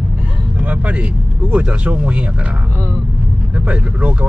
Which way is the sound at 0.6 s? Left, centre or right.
Right.